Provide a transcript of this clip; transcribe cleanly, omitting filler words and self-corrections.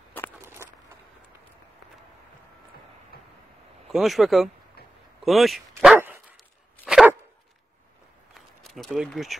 Konuş bakalım. Konuş. Ne kadar gür.